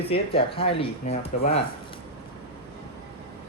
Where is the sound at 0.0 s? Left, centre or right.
Centre.